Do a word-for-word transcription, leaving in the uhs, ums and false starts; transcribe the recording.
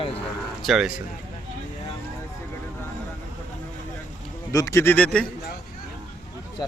चाळीस हजार. दूध किती देते?